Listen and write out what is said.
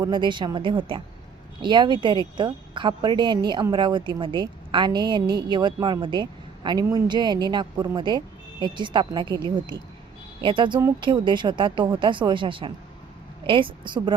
पूर्ण देशामध्ये होत्या. या व्यतिरिक्त खापर्डे यांनी अमरावतीमध्ये, आणे यांनी यवतमाळमध्ये आणि मुंजे यांनी नागपूरमध्ये याची स्थापना केली होती. याचा जो मुख्य उद्देश होता तो होता स्वशासन. एस.